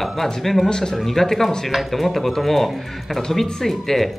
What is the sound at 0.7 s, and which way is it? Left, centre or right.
Speech, centre.